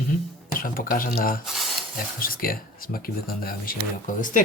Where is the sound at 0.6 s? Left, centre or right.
Left.